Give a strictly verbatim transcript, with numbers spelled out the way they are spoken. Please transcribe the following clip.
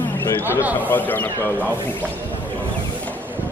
所以这个城堡叫那个老虎堡。